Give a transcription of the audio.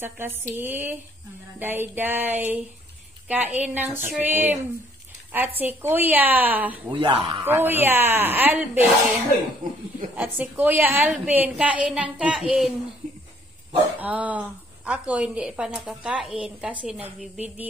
Saka si Dayday. Kain ng shrimp. At si Kuya. Kuya. Kuya Alvin. At si Kuya Alvin, kain ng kain. Oh, ako hindi pa nakakain kasi nagbibideo.